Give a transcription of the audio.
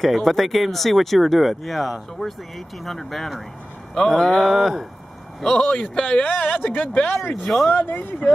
Okay, but they came to see what you were doing. Yeah. So where's the 1800 battery? Oh, yeah. Oh, he's yeah, that's a good battery, John. There you go.